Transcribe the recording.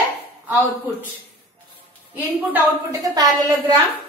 Output. Input அவுட்புட்டுக்கு parallelogram.